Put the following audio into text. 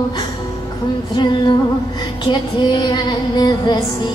Comprendo que te necesito.